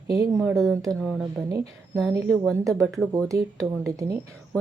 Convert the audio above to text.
ಹೇಗೆ ಮಾಡೋದು ಅಂತ ನೋಡೋಣ ಬನ್ನಿ. ನಾನಿಲ್ಲಿ ಒಂದು ಬಟ್ಲು ಗೋಧಿ ಹಿಟ್ಟು ತೊಗೊಂಡಿದ್ದೀನಿ.